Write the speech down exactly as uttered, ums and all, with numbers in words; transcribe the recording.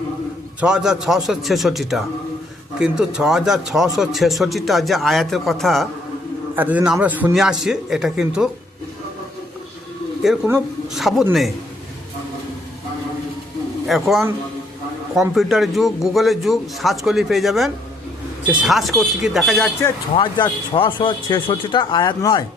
ছ হাজার ছশো ছেষট্টিটা। কিন্তু ছ হাজার ছশো ছেষট্টিটা যে আয়াতের কথা এতদিন আমরা শুনে আসি, এটা কিন্তু এর কোনো সাবুত নেই। এখন কম্পিউটারের যুগ, গুগলের যুগ, সার্চ করলেই পেয়ে যাবেন। সে সার্চ করতে গিয়ে দেখা যাচ্ছে ছ হাজার ছশো ছেষট্টিটা আয়াত নয়।